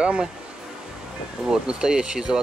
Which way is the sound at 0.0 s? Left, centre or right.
Centre.